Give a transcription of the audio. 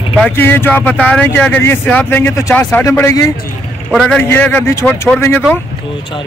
बाकी ये जो आप बता रहे हैं कि अगर ये साथ लेंगे तो 4.60 में पड़ेगी, और अगर ये नहीं छोड़ देंगे तो 4।